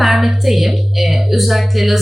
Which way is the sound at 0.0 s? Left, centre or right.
Centre.